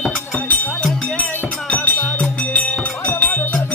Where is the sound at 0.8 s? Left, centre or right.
Centre.